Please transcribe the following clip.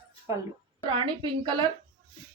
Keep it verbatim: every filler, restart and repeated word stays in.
పళ్ళు రాణి pink colour.